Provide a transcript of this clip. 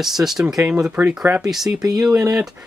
This system came with a pretty crappy CPU in it.